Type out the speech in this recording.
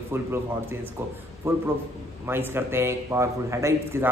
Full proof hot scenes को full proof mine's करते हैं एक पावरफुल हेडलाइट्स के साथ।